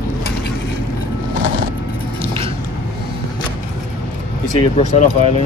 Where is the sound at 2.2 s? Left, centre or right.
Centre.